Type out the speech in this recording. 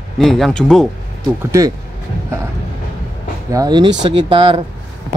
Nih yang jumbo tuh gede. Ya, ini sekitar.